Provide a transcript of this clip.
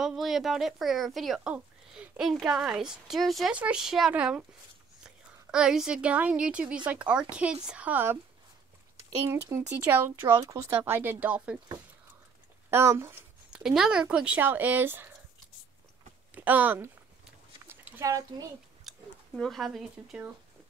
Probably about it for your video. Oh, and guys, just for shout out, there's a guy on YouTube. He's like Our Kids Hub. And you can see how draws cool stuff. I did dolphins. Another quick shout is, shout out to me. We don't have a YouTube channel.